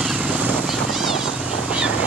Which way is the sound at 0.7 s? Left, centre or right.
Centre.